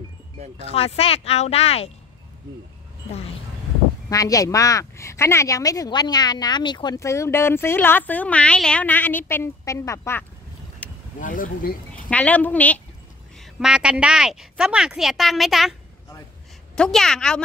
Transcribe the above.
แบ่งกัน ขอแทรกเอาได้ อืม ได้ งานใหญ่มาก ขนาดยังไม่ถึงวันงานนะ มีคนซื้อเดินซื้อล้อซื้อไม้แล้วนะ อันนี้เป็นแบบว่า งานเริ่มพรุ่งนี้ งานเริ่มพรุ่งนี้ มากันได้ สมัครเสียตังค์ไหมจ๊ะ อะไร ทุกอย่างเอา